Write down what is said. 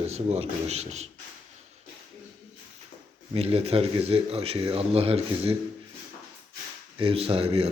Bu arkadaşlar. Millet herkesi, Allah herkesi ev sahibi yapsın.